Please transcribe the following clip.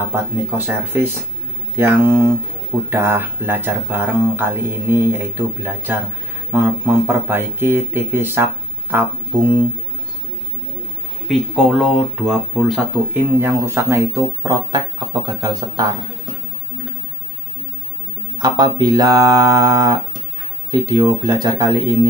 Sahabat Miko Service yang udah belajar bareng kali ini, yaitu belajar memperbaiki TV Sub tabung Piccolo 21 in yang rusaknya itu protek atau gagal start. Apabila video belajar kali ini